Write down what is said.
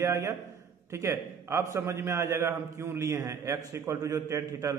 आ गया, ठीक है। अब समझ में आ जाएगा हम क्यों लिए हैं x equal to जो tan theta.